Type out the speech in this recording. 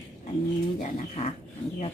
อันนี้เดี๋ยวนะคะ อันนี้เรา